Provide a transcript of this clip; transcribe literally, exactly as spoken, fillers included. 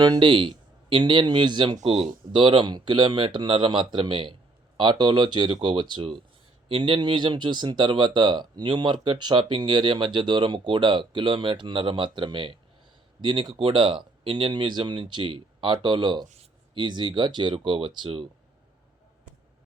నుండి ఇండియన్ మ్యూజియంకు దూరం కిలోమీటర్న్నర మాత్రమే. ఆటోలో చేరుకోవచ్చు. ఇండియన్ మ్యూజియం చూసిన తర్వాత new market shopping area మధ్య దూరం కూడా కిలోమీటర్న్నర మాత్రమే. దీనికి కూడా ఇండియన్ మ్యూజియం నుంచి ఆటోలో ఈజీగా చేరుకోవచ్చు.